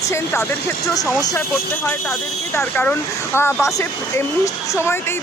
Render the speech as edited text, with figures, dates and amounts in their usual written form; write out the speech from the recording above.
তাদের ক্ষেত্রেও সমস্যায় পড়তে হয় তাদেরকে, তার কারণ বাসে এমনি সময়তেই।